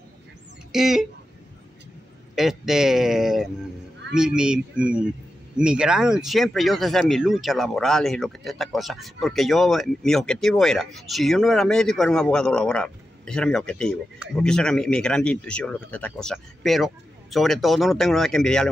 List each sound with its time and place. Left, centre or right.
0.7 s speech: centre
2.3 s speech: centre